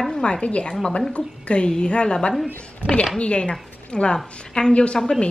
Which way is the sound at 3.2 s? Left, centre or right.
Left.